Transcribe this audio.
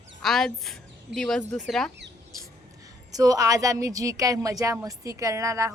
आज दिवस दुसरा. सो आज आम्ही जी काय मजा मस्ती करणार आहोत.